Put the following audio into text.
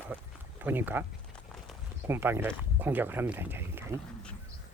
보니까 곰팡이를 공격을 합니다. 이제 이렇게.